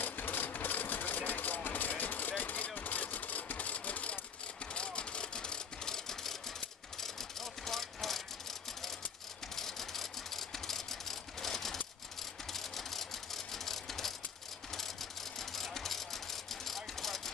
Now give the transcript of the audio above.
Good day going, eh? Magneto's just no spark. No spark point. High spark.